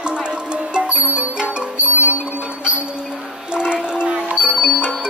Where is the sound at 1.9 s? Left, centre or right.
Right.